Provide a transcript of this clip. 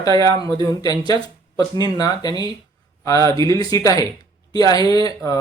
यामधून त्यांच्याच पत्नींना त्यांनी दिलेली सीट आहे ती आहे.